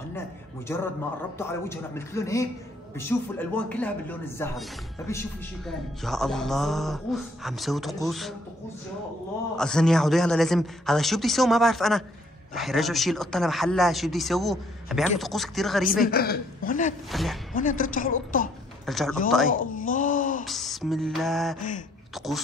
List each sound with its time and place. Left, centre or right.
0.7 s a man's voice: centre
9.6 s speech: centre
15.8 s a woman's voice: left
17.1 s speech: centre
17.6 s a woman's voice: left
18.9 s speech: centre
19.5 s wail: left
20.4 s speech: centre
21.5 s a woman's voice: left